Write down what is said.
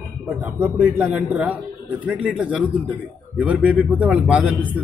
But అప్పుడప్పుడు ఇట్లా అంటారా, డెఫినెట్లీ ఇట్లా జరుగుతుంటుంది. ఎవరు బేబీ పోతే వాళ్ళకి బాధ అనిపిస్తుంది.